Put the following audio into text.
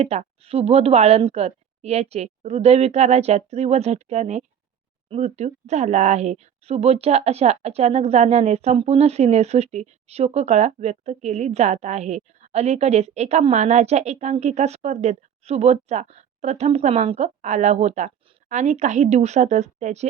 अभिनेता सुबोध वाळवेकर याचे हृदयविकाराच्या तीव्र झटक्याने मृत्यू झाला आहे. सुबोधच्या अशा अचानक जाण्याने संपूर्ण सिनेसृष्टीत शोककळा व्यक्त केली जात आहे. अलीकडेच एका मानाच्या एकांकिका स्पर्धेत सुबोधचा प्रथम क्रमांक आला होता आणि काही दिवसातच त्याची.